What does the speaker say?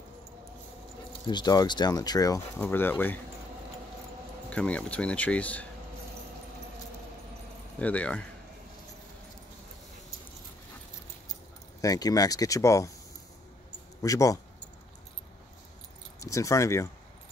There's dogs down the trail over that way, coming up between the trees. There they are. Thank you, Max. Get your ball. Where's your ball? It's in front of you.